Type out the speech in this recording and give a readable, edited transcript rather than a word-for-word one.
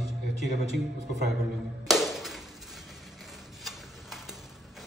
चीज़ें बची उसको फ्राई कर लेंगे।